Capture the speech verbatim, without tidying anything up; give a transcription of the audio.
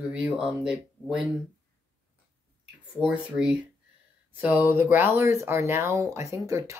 Review, um, they win four three. So the Growlers are now, I think they're